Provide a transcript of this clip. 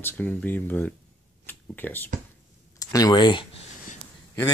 It's gonna be, but who cares? Anyway, here.